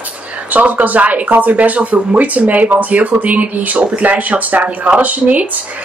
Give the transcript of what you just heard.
Zoals ik al zei, ik had er best wel veel moeite mee, want heel veel dingen die ze op het lijstje had staan, die hadden ze niet.